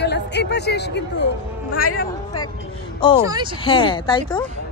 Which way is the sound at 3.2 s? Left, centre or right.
Centre.